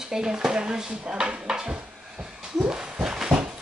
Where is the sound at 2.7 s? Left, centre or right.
Centre.